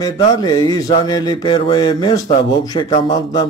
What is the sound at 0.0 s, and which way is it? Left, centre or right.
A man's voice, centre.